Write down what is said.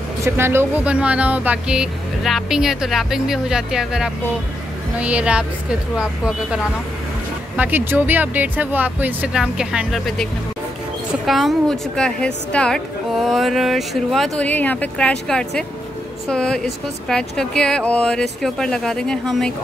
कुछ अपना लोगो बनवाना हो, बाकी रैपिंग है तो रैपिंग भी हो जाती है अगर आपको ये रैप्स के थ्रू आपको अगर कराना हो। बाकी जो भी अपडेट्स है वो आपको इंस्टाग्राम के हैंडल पे देखने को। सो काम हो चुका है स्टार्ट और शुरुआत हो रही है यहाँ पे क्रैश गार्ड से। सो इसको स्क्रैच करके और इसके ऊपर लगा देंगे हम एक।